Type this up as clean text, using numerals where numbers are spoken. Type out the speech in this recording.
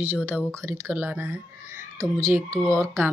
जो होता है वो ख़रीद कर लाना है। तो मुझे एक दो और काम।